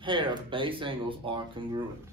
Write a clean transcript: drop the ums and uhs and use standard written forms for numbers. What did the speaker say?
Pair of base angles are congruent.